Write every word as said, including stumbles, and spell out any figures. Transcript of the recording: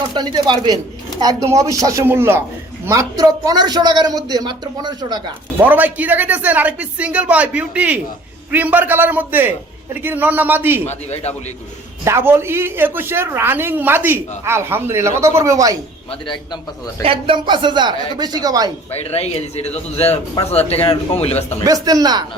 নটটা নিতে পারবেন একদম অবিশ্বাস্য মূল্য, মাত্র পনেরোশো টাকার মধ্যে, মাত্র পনেরোশো টাকা। বড় ভাই, কি দেখাইতেছেন? আরেক পিস সিঙ্গেল ভাই, বিউটি ক্রিমবার কালারের মধ্যে। এটা কি নর না মাদি? মাদি ভাই, ডাবল একুশ। ডাবল ই একুশের রানিং মাদি। হ্যাঁ। আলহামদুলিল্লাহ। কত পড়বে ভাই? মাদির একদম পাঁচ হাজার টাকা। একদম পাঁচ হাজার। এত বেশি কা ভাই? ভাই, এটা রাই গেছে, এটা যত পাঁচ হাজার টাকা কম হইলে বেচতাম না। বেচতেন না।